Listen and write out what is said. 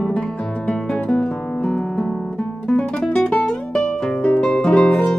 (no speech)